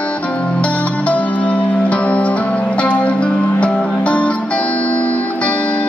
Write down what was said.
(no speech)